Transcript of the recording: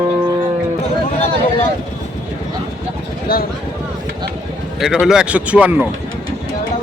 এটা হলো 154।